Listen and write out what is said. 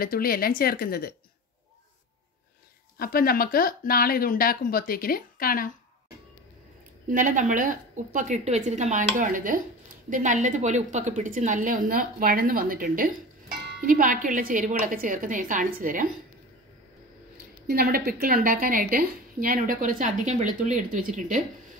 വെളുത്തുള്ളി എല്ലാം ചേർക്കുന്നത്. അപ്പം നമുക്ക് നാളെ ഇത് ഉണ്ടാക്കുമ്പോഴത്തേക്കിന് കാണാം. ഇന്നലെ നമ്മൾ ഉപ്പൊക്കെ ഇട്ട് വെച്ചിരുന്ന മാംഗോ ആണിത്. ഇത് നല്ലതുപോലെ ഉപ്പൊക്കെ പിടിച്ച് നല്ല ഒന്ന് വഴന്ന് വന്നിട്ടുണ്ട്. ഇനി ബാക്കിയുള്ള ചേരുവകളൊക്കെ ചേർക്കുന്നത് ഞാൻ കാണിച്ചു തരാം. ഇനി നമ്മുടെ പിക്കിൾ ഉണ്ടാക്കാനായിട്ട് ഞാനിവിടെ കുറച്ച് അധികം വെളുത്തുള്ളി എടുത്തു വെച്ചിട്ടുണ്ട്.